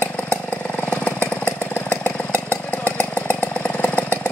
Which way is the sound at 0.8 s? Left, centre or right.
Left.